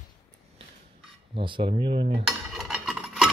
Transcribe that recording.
У нас армирование.